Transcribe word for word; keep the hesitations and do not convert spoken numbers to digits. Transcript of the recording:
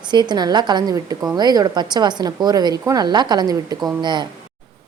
சேர்த்து நல்லா கலந்து விட்டுக்கோங்க. இதோட பச்சை வாசனை போகிற வரைக்கும் நல்லா கலந்து விட்டுக்கோங்க.